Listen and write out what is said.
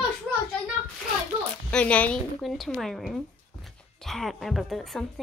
Rush, I knocked my rush. And I need to go into my room to help my brother with something.